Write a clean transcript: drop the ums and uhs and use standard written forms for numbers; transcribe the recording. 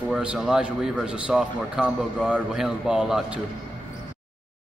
For us, and Elijah Weaver as a sophomore combo guard will handle the ball a lot too.